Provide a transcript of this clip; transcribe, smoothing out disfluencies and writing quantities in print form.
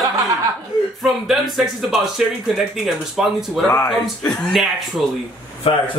From them, sex is about sharing, connecting, and responding to whatever comes naturally. Facts.